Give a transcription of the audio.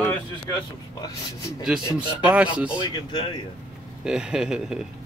It's just got some spices. Just some spices. That's all we can tell you.